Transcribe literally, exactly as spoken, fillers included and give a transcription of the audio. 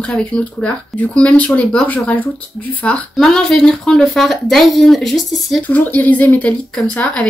Avec une autre couleur. Du coup, même sur les bords, je rajoute du fard. Maintenant, je vais venir prendre le fard Dive In juste ici, toujours irisé métallique comme ça, avec